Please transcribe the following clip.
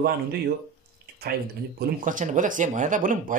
1 हुन्थ्यो, यो 5 हुन्थ्यो भने भोल्युम कन्सटेन्ट भयो त, सेम भएन त भोल्युम।